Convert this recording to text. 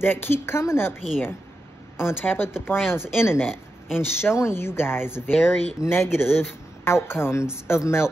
That keep coming up here on Tabitha Brown's internet and showing you guys very negative outcomes of